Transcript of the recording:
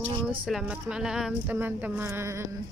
Selamat malam teman-teman.